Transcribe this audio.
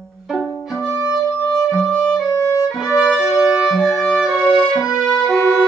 (no speech)